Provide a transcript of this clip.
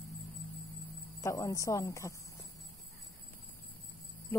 ตาออนซอนคัก